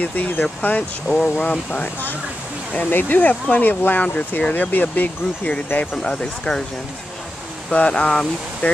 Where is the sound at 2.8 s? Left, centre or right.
Left.